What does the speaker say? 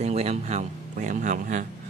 Sen que âm hồng, que âm hồng ha.